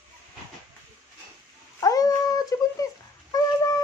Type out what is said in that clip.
Ayan na, si Buntis. Ayan na.